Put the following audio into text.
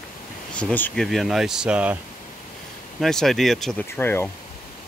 So this will give you a nice idea to the trail.